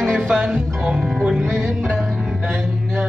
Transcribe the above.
ให้ฝันอบอุ่นเหมือนดังดัง